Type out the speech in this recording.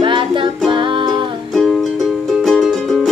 Bata pa.